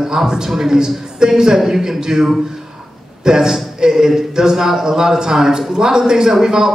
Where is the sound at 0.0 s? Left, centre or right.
Centre.